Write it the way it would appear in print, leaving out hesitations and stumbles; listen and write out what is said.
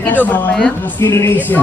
Doberman. Itu.